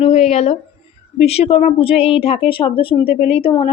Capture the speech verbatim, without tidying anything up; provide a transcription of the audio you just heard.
হয়ে গেল। বিশ্বকর্মা পুজো এই ঢাকের শব্দ শুনতে পেলেই তো মনে।